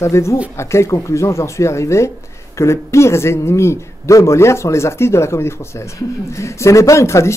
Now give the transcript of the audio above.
Savez-vous à quelle conclusion j'en suis arrivé? Que les pires ennemis de Molière sont les artistes de la Comédie Française. Ce n'est pas une tradition.